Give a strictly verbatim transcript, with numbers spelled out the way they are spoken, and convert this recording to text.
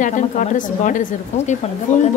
Satin contrast borders இருக்கும். Subscribe பண்ணுங்கள். Full.